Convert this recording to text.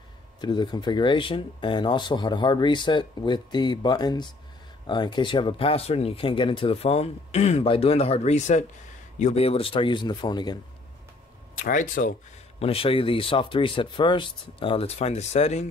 Through the configuration, and also how to hard reset with the buttons in case you have a password and you can't get into the phone. By doing the hard reset, you'll be able to start using the phone again. Alright, so I'm going to show you the soft reset first. Let's find the settings.